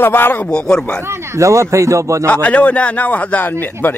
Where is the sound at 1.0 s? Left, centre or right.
Right.